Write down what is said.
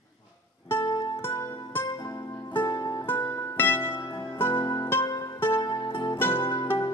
(no speech)